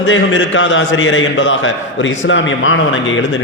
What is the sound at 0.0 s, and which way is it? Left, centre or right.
A man's voice, left.